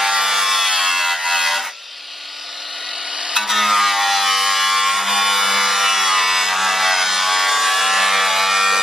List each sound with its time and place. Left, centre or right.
0.0 s a sound: centre
3.2 s music: right
3.4 s music: centre